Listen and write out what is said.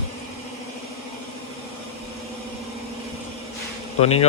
ตัวนี้ก็